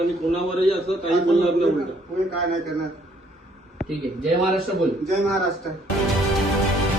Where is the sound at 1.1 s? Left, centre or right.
Centre.